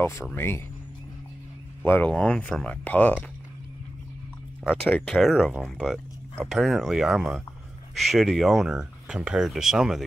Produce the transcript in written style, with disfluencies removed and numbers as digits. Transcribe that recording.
For me, let alone for my pup. I take care of them, but apparently I'm a shitty owner compared to some of these.